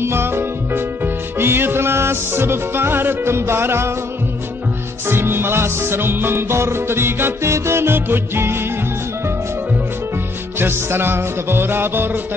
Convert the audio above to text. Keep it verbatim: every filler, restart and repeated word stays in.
Ma io te lascio per fare imparare, se mi lascia non mi importa di che te te ne puoi dire. C'è sta nata fuori la porta.